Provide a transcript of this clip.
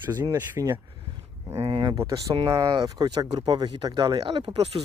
Przez inne świnie, bo też są w kojcach grupowych i tak dalej, ale po prostu.